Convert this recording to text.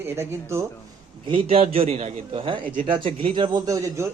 এটা কিন্তু গ্লিটার জরি না কিন্তু, হ্যাঁ, যেটা হচ্ছে গ্লিটার বলতে ওই যে।